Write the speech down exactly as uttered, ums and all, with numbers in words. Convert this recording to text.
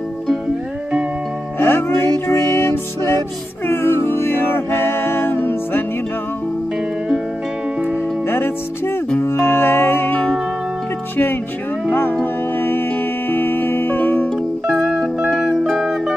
Every dream slips through your hands, and you know that it's too late to change your mind.